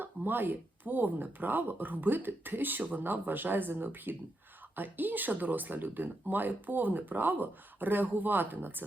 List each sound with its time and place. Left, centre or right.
0.0 s speech: right